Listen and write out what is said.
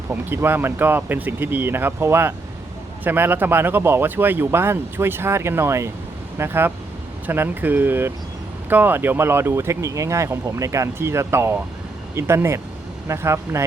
ผมคิดว่ามันก็เป็นสิ่งที่ดีนะครับ เพราะว่า ใช่ไหมรัฐบาลเขาก็บอกว่าช่วยอยู่บ้านช่วยชาติกันหน่อยนะครับ ฉะนั้นคือ ก็เดี๋ยวมารอดูเทคนิคง่ายๆของผมในการที่จะต่ออินเทอร์เน็ตนะครับใน